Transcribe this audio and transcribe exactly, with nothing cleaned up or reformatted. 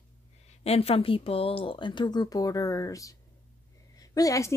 and from people and through group orders. Really, I